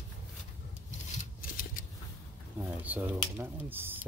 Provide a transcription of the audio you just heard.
All right, so that one's